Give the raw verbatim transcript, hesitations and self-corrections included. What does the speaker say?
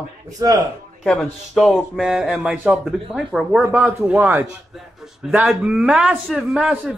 What's up? Kevin Stoke, man, and myself, the Big Viper. We're about to watch that massive, massive.